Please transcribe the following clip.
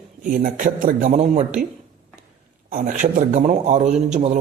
ఈ నక్షత్ర గమనం బట్టి ఆ నక్షత్ర గమనం ఆ రోజు నుంచి మొదలు.